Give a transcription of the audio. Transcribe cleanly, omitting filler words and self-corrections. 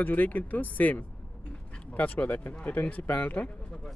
জুড়েই কিন্তু সেম কাজ করা। দেখেন এটা নিচে প্যানেলটা।